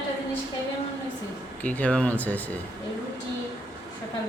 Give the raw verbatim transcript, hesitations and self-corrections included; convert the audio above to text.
একটা জিনিস খাইবে মনে হয়েছে। কি খাবে মন চাইছে? এই রুটি সকাল।